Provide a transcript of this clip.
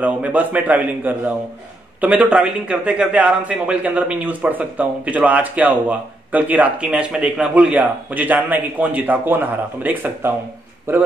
रहा हूँ, मैं बस में ट्रैवलिंग कर रहा हूँ, तो मैं तो ट्रैवलिंग करते करते आराम से मोबाइल के अंदर अपनी न्यूज़ पढ़ सकता हूँ कि चलो आज क्या हुआ, कल की रात की मैच में देखना भूल गया, मुझे जानना है कि कौन जीता कौन हारा, तो मैं देख सकता हूँ, बराबर।